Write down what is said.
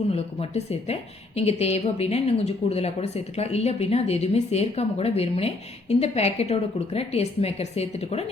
அளவுக்கு மட்டும் சேர்த்தேன். நீங்கள் தேவை அப்படின்னா இன்னும் கொஞ்சம் கூடுதலாக கூட சேர்த்துக்கலாம். இல்லை அப்படின்னா அது எதுவுமே சேர்க்காம கூட வெறுமனே இந்த பேக்கெட்டோட கொடுக்குற டேஸ்ட் மேக்கர் சேர்த்துட்டு கூட.